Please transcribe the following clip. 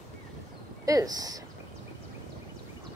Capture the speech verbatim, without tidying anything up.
Is.